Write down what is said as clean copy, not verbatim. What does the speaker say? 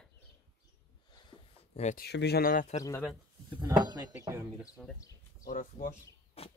Evet, şu bijon anahtarını da ben tüpün altına itekliyorum birisinde. Orası boş.